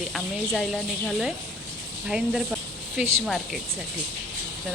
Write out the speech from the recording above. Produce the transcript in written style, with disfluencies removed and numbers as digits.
आम्ही जायला निघालो आहे भाईंदर फिश मार्केटसाठी. तर.